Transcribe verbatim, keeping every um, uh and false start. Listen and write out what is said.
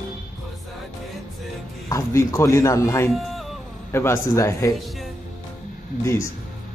I've been calling her line ever since I heard this.